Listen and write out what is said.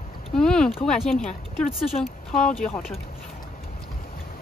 口感鲜甜，就是刺身，超级好吃。